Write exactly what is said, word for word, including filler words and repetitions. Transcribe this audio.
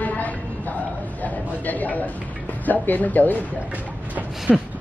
Trời ơi, chết em ơi, chết vợ rồi. Shop kia nó chửi em trời.